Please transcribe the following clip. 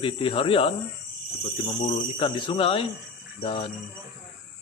Aktiviti harian seperti memburu ikan di sungai dan.